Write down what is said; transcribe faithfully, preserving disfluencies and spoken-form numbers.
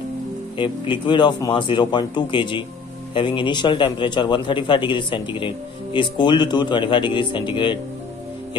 A liquid of mass zero point two kilograms having initial temperature one thirty-five degrees centigrade is cooled to twenty-five degrees centigrade.